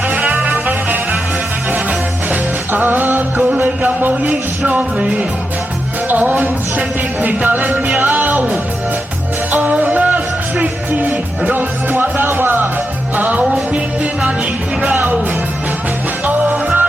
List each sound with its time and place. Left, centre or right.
0.1 s music: right
13.4 s music: centre
16.2 s music: right